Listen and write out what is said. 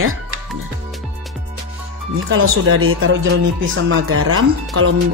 Ya. Nah, ini kalau sudah ditaruh jeruk nipis sama garam, kalau